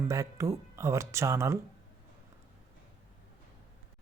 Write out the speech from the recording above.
Back to our channel.